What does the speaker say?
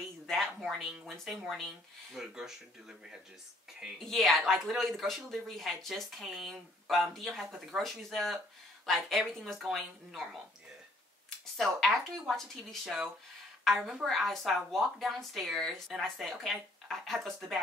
That morning, Wednesday morning. But the grocery delivery had just came. Yeah, like literally the grocery delivery had just came. Dion had put the groceries up. Like everything was going normal. Yeah. So after we watched the TV show, I remember I walked downstairs and I said, okay, I have to go to the bathroom.